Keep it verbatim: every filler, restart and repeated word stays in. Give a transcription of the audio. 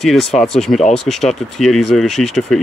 Jedes Fahrzeug mit ausgestattet. Hier diese Geschichte für